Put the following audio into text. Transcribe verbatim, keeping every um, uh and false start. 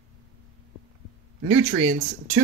Nutrients to